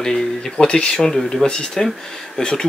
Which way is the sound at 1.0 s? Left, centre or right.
Centre.